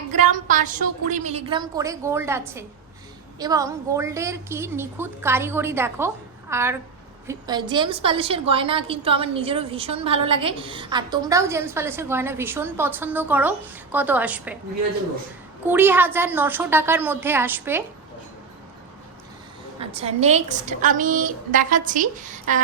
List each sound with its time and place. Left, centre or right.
0.1 s a woman's voice: centre
15.6 s a woman's voice: centre
19.8 s a woman's voice: centre